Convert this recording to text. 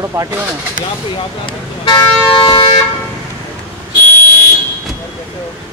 थोड़ा पार्टी हो ना। यहाँ पे।